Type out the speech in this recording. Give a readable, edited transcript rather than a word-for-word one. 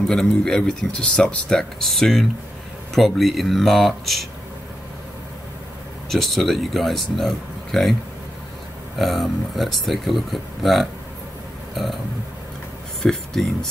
I'm going to move everything to Substack soon, probably in March, just so that you guys know, okay? Let's take a look at that. 15.